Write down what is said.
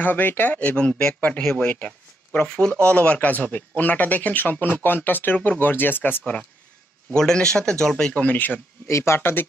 হবে এটা এবং ব্যাক পার্টে হবে এটা, পুরো ফুল অল ওভার কাজ হবে। ওড়নাটা দেখেন সম্পূর্ণ কন্ট্রাস্টের উপর গর্জিয়াস কাজ করা, গোল্ডেনের সাথে জলপাই কম্বিনেশন। এই পার্টটা।